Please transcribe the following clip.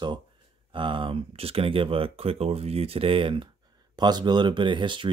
So just going to give a quick overview today and possibly a little bit of history.